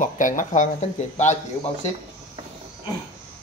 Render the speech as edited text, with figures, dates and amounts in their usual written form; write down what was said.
Một càng mắc hơn các anh chị, 3 triệu bao ship.